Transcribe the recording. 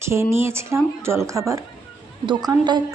খেয়ে নিয়েছিলাম জলখাবার। দোকানটা।